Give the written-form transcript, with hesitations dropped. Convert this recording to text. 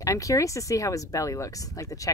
I'm curious to see how his belly looks, like the check.